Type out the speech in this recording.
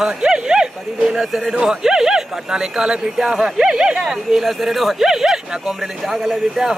10,000 శరణు కట్నాలు ఎక్కాల బిడ్డ, 10,000 శరణు నా కొమరెల్లి జాగల బిడ్డ.